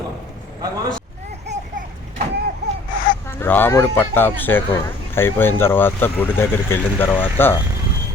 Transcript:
రాముడి పట్టాభిషేకం అయిపోయిన తర్వాత గుడి దగ్గరికి వెళ్ళిన తర్వాత.